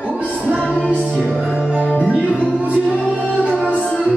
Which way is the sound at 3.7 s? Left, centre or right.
Left.